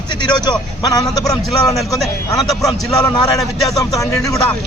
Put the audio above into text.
ఈరోజు మన అనంతపురం జిల్లాలో నెలకొంది. అనంతపురం జిల్లాలో నారాయణ విద్యా సంస్థలు అన్నింటినీ కూడా.